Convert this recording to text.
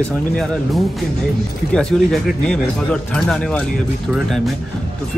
समझ में नहीं आ रहा लूँ कि नहीं लूँ, क्योंकि ऐसी वाली जैकेट नहीं है मेरे पास और ठंड आने वाली है अभी थोड़े टाइम में, तो फिर।